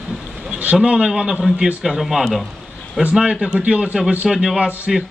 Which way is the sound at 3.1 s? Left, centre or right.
Right.